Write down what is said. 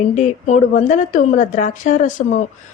నిండి 300 తూముల ద్రాక్షారసము.